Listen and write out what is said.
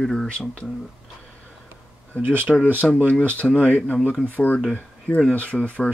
Or something. But I just started assembling this tonight, and I'm looking forward to hearing this for the first